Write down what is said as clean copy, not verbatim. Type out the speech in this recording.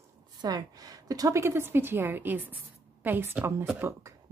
So the topic of this video is based on this book,